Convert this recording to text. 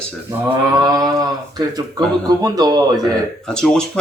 아, 그래 좀 그분도 이제 네, 같이 오고 싶어.